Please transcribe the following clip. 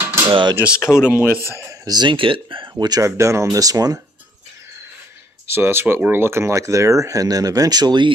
Just coat them with Zincit, which I've done on this one. So that's what we're looking like there. And then eventually